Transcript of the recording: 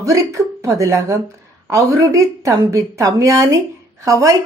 அவருக்கு பதிலாக அவருடைய தம்பி தம்யானி ஹவாய்.